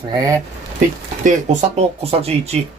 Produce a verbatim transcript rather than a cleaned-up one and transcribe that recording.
ね。で、で、お砂糖小さじいち。